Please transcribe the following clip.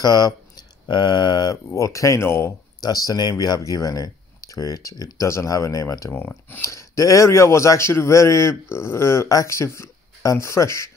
volcano. That's the name we have given it to it. It doesn't have a name at the moment. The area was actually very active and fresh.